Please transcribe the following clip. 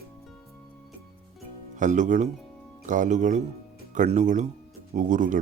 ಹಲ್ಲುಗಳು, ಕಾಲುಗಳು, ಕಣ್ಣುಗಳು, ಉಗುರುಗಳು.